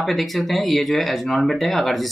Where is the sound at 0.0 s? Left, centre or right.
Centre.